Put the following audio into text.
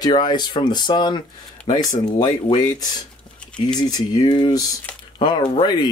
Your eyes from the sun, nice and lightweight, easy to use. Alrighty,